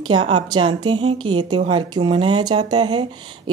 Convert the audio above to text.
क्या आप जानते हैं कि ये त्यौहार क्यों मनाया जाता है?